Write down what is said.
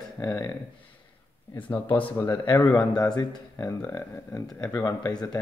It's not possible that everyone does it and everyone pays attention.